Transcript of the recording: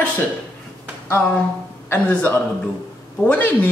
Question. And this is out of the blue, but when they